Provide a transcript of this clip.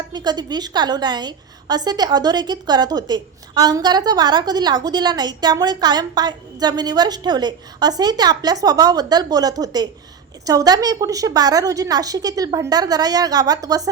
मी कधी विष कालवला नाही असे ते अधोरेखित करत होते. अहंकाराचा वारा कधी लागू दिला नाही, त्यामुळे कायम पाय जमिनीवरच ठेवले असेही ते आपल्या स्वभावाबद्दल बोलत होते. 14 मे 1912 रोजी नाशिक येथील भंडारदरा या गावात वसंत.